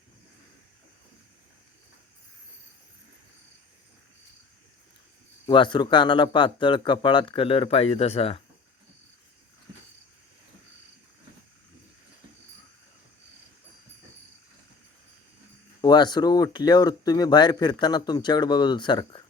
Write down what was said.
वासरू कानाला पातळ, कपाळात कलर पाहिजे तसा. वासरू उठल्यावर तुम्ही बाहेर फिरताना तुमच्याकडे बघत होत सारखं.